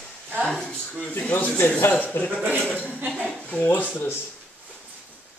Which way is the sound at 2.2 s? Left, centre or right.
Left.